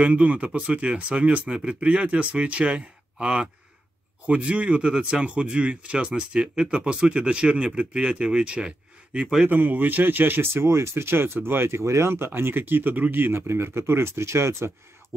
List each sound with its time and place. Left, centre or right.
0.0 s speech: centre; by 14.7 s right